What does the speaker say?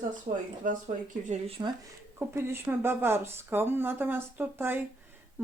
Za słoik, dwa słoiki wzięliśmy. Kupiliśmy bawarską, natomiast tutaj.